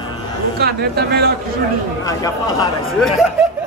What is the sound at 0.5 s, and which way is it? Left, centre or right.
Speech, right.